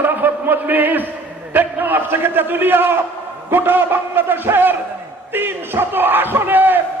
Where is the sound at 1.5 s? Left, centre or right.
Right.